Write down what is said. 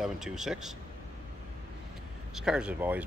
726. These cars have always